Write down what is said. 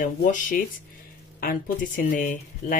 Then wash it and put it in a